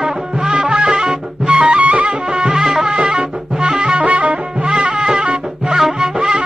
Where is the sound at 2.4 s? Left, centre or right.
Centre.